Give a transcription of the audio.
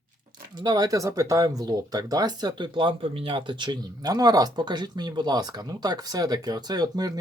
Давайте запитаємо в лоб, так вдасться той план поміняти чи ні. А ну гаразд, покажіть мені, будь ласка, ну так все-таки, оцей от мирний.